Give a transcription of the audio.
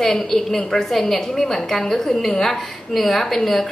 อีก 1%เนี่ยที่ไม่เหมือนกันก็คือเนื้อเป็นเนื้อ